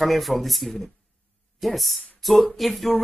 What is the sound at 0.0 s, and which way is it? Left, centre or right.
Speech, centre.